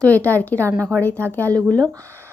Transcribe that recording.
তো এটা আর কি রান্নাঘরেই থাকে আলুগুলো।